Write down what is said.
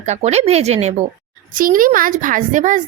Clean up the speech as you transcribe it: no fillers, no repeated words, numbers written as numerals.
হালকা করে ভেজে নেব। চিংড়ি মাছ ভাজতে ভাজতে।